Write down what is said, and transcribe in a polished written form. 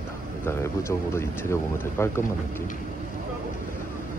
일단 외부적으로 인테리어 보면 되게 깔끔한 느낌.